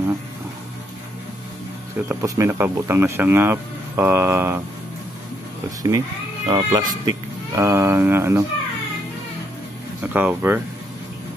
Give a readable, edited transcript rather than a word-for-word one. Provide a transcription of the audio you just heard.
So, tapos may nakabutang na siya nga plastic nga ano na cover.